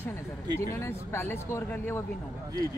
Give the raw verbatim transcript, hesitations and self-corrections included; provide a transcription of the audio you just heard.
है सर, जिन्होंने पहले स्कोर कर लिया वो विन होगा। जी जी।